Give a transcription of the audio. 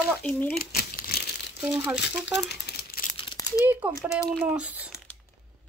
Y miren, fuimos al súper y compré unos.